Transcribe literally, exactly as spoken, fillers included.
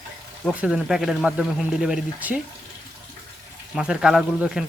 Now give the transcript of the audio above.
Oxygen প্যাকেটের মাধ্যমে home delivery দিচ্ছি। মাছের কালারগুলো দেখেন।